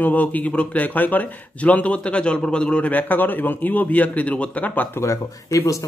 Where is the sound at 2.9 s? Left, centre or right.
Left.